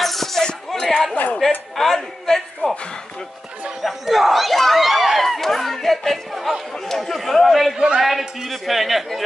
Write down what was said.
Venstre, Leander. Den anden venstre. Ja. Jeg vil kun have dine penge.